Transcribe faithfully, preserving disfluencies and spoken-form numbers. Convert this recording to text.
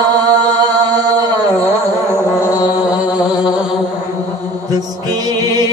तस्कीन।